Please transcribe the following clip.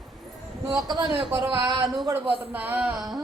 నువ్వు ఒక్కదానివే కొరవా, నువ్వు కూడా పోతున్నా.